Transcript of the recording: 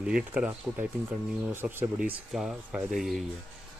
Late कर आपको typing करनी हो, सबसे बड़ी इसका फ़ायदा यही है।